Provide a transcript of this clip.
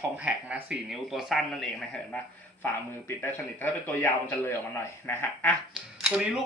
Compact นะ 4 นิ้วตัวสั้นนั่นเองนะเห็นไหมฝ่ามือปิดได้สนิทถ้าเป็นตัวยาวมันจะเลยออกมาหน่อยนะฮะอ่ะตัวนี้ลูก